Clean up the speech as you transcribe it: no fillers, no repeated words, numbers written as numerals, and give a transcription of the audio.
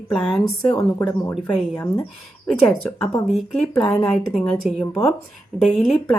Plans ഒന്നുകൂടെ modify ചെയ്യാമെന്ന് വിചാരിച്ചു. അപ്പോൾ വീക്ക്ലി പ്ലാനായിട്ട് നിങ്ങൾ ചെയ്യുമ്പോൾ ഡെയിലി.